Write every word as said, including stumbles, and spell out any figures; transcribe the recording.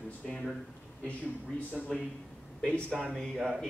Standard issued recently based on the uh,